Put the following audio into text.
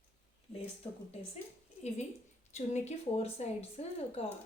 లేస్తో కుట్టేసి ఇవి చున్నీకి 4 సైడ్స్ ఒక.